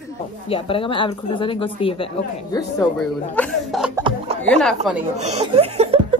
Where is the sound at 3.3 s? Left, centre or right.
Centre.